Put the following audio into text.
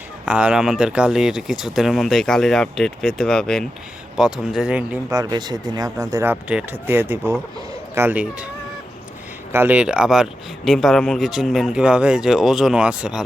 আর আমাদের কালির কিছুদিনের মধ্যে কালির আপডেট পেতে পাবেন। প্রথম যেদিন ডিম পারবে সেদিনই আপনাদের আপডেট দিয়ে দিব কালির। আবার ডিম পাড়া মুরগি চিনবেন কীভাবে, এই যে ওজনও আছে ভালো।